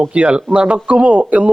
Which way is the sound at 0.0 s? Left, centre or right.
Right.